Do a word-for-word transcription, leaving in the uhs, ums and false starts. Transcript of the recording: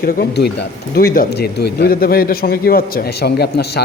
কিরকম? দুই দাঁত। দুই দাঁত। জি, দুই দাঁত। দুই দাঁতে ভাই এটার সঙ্গে কি বাচ্চা? এর সঙ্গে আপনার।